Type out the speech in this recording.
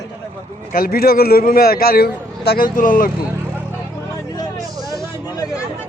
খালি ভিডিও করে লইব, গাড়ি তাকে তোলার লাগবো।